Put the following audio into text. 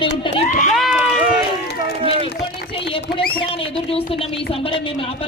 ఉంటది. మేము ఇప్పటి నుంచే ఎప్పుడెప్పుడా అని ఎదురు చూస్తున్నాం. ఈ సంబరం మేము.